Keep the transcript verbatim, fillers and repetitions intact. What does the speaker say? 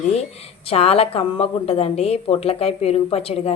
చాలా కమ్మగా ఉంటుందండి పొట్లకాయ పెరుగు పచ్చడి.